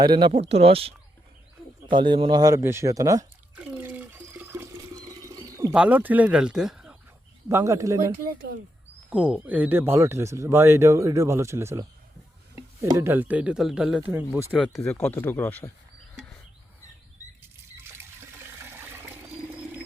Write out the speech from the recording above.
বাইরে না পড়তো রস, তাহলে মনে হয় আর বেশি হতো না। ভালো ঠিলে ডালতে, বাঙ্গা ঠিলে না। কো এইটা ভালো ঠিলে ছিল, বা এইটা ভালো ঠিলে ছিল। এটা ডালতে, এটা তাহলে ডাললে তুমি বুঝতে পারতে যে কতটুকু রস হয়।